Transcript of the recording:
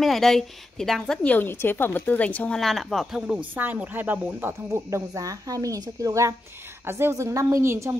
Này đây thì đang rất nhiều những chế phẩm vật tư dành cho hoa lan ạ. Vỏ thông đủ size 1 2 3 4, vỏ thông vụn đồng giá 20.000 cho kg. Rêu rừng 50.000 trong.